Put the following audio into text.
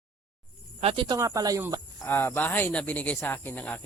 At ito nga pala yung bahay na binigay sa akin ng aking